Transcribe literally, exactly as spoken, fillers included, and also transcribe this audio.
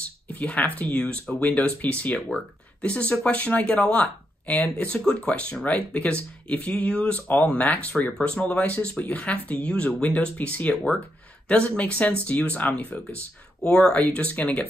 If you have to use a Windows P C at work? This is a question I get a lot, and it's a good question, right? Because if you use all Macs for your personal devices, but you have to use a Windows P C at work, does it make sense to use OmniFocus? Or are you just gonna get